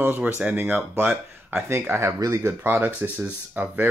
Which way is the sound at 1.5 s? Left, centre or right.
Right.